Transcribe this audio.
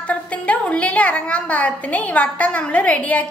പാത്രത്തിന്റെ ഉള്ളിൽ ഇറങ്ങാൻ പാകത്തിന് ഈ വട്ടം നമ്മൾ റെഡിയാക്കി.